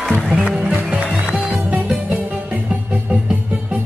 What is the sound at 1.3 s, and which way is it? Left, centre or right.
Music, centre.